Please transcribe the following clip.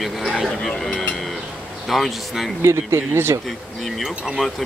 Ya da herhangi bir daha öncesinden Birlikteliğiniz yok. Birlikteliğim yok ama tabii.